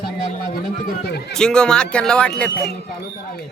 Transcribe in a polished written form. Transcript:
संघांना विनंती करतो. चिंगो माख्यांना वाटलेत. चालू करावे.